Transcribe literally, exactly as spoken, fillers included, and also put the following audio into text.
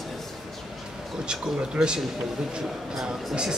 Coach, congratulations for the victory. Uh, we see.